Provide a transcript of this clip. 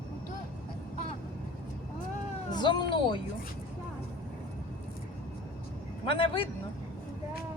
Зо мною. Мене видно? Да.